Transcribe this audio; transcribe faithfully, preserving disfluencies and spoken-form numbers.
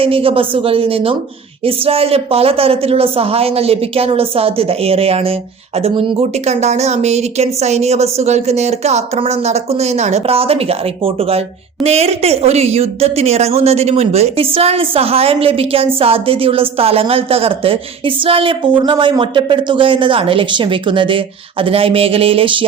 സൈനിക ബസുകളിൽ നിന്നും ഇസ്രായേലിന് പലതരത്തിലുള്ള സഹായങ്ങൾ ലഭിക്കാനുള്ള സാധ്യത ഏറെയാണ്. അത് മുൻകൂട്ടി കണ്ടാണ് അമേരിക്കൻ സൈനിക ബസ്സുകൾക്ക് നേർക്ക് ആക്രമണം നടക്കുന്നതെന്നാണ് പ്രാഥമിക റിപ്പോർട്ടുകൾ. നേരിട്ട് ഒരു യുദ്ധത്തിന് ഇറങ്ങുന്നതിന് മുൻപ് ഇസ്രായേലിന് സഹായം ലഭിക്കാൻ സാധ്യതയുള്ള സ്ഥലങ്ങൾ തകർത്ത് ഇസ്രായേലിനെ പൂർണ്ണമായും ഒറ്റപ്പെടുത്തുക എന്നതാണ് ലക്ഷ്യം വെക്കുന്നത്. അതിനായി മേഖലയിലെ.